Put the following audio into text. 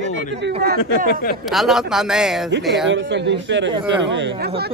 I lost my mask. We can order some bruschetta instead of that.